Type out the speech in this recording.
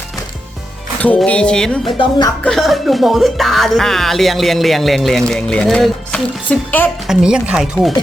ถูกกี่ชิ้น ไม่ต้องนับก็ดูมองที่ตาดูดิ เรียงเรียงเรียงเรียงเรียงเรียงเรียง 1 10 11 อันนี้ยังถ่ายถูก